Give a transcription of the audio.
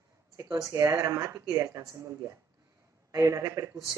Se considera dramática y de alcance mundial. Hay una repercusión.